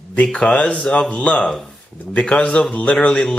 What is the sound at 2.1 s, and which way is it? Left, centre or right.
Speech, left.